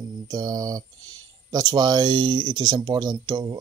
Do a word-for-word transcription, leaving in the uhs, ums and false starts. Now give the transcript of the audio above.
And uh, that's why it is important to